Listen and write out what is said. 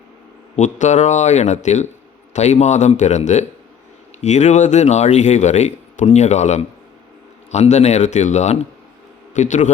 உத்தராயணத்தில் தை மாதம் பிறந்து 20 நாழிகை வரை புண்ணியகாலம். அந்த நேரத்தில்தான் பித்ருகள்.